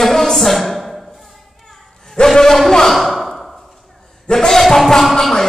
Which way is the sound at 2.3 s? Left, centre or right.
Centre.